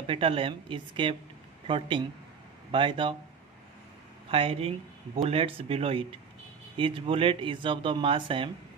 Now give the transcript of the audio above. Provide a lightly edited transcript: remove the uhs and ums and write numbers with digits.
Capital M is kept floating by the firing bullets below it. Each bullet is of the mass M.